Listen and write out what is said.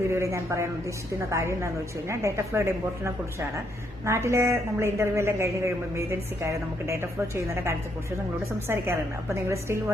വീഡിയോയിൽ ഞാൻ പറയാൻ ഉദ്ദേശിക്കുന്ന കാര്യം എന്താണെന്ന് വെച്ച് കഴിഞ്ഞാൽ ഡേറ്റ ഫ്ലോയുടെ ഇമ്പോർട്ടൻസിനെ കുറിച്ചാണ്. നാട്ടിലെ നമ്മൾ ഇന്റർവ്യൂ എല്ലാം കഴിഞ്ഞ് കഴിയുമ്പോൾ ഏജൻസിക്കാർ നമുക്ക് ഡേറ്റ ഫ്ലോ ചെയ്യുന്നതിന്റെ കാര്യത്തെക്കുറിച്ച് നിങ്ങളോട് സംസാരിക്കാറുണ്ട്. അപ്പോൾ നിങ്ങൾ സ്റ്റിൽ